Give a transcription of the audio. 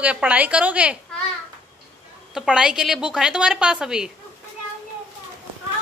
पढ़ाई करोगे? हाँ। तो पढ़ाई के लिए बुक है तुम्हारे पास अभी?